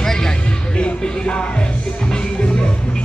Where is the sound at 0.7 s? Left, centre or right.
Left.